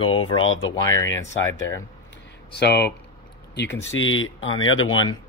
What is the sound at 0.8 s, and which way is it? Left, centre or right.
Speech, centre.